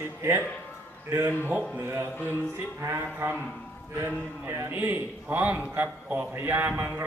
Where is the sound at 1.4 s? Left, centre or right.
Right.